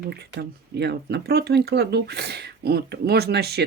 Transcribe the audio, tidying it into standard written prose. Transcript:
Там я от на противень кладу. От, можна ще.